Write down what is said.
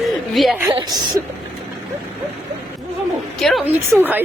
Wiesz. Kierownik, słuchaj.